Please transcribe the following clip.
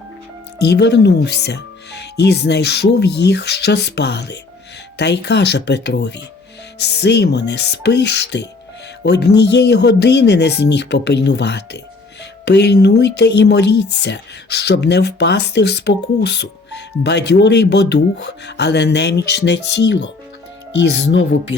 І вернувся, і знайшов їх, що спали, та й каже Петрові: Симоне, спиш ти? Однієї години не зміг попильнувати. Пильнуйте і моліться, щоб не впасти в спокусу. Бадьорий бо дух, але немічне тіло. І знову пішов.